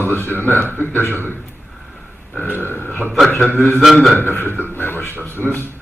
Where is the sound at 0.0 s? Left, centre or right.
Left.